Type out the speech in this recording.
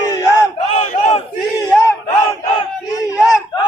CM! CM! CM!